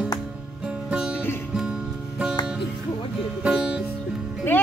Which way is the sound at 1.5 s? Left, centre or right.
Centre.